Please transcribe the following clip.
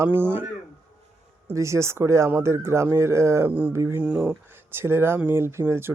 আমি বিশেষ করে আমাদের গ্রামের বিভিন্ন ছেলেরা মেল ফিমেল।